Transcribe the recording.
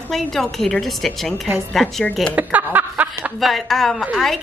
Definitely don't cater to stitching because that's your game, girl. But I